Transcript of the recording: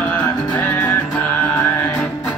At night.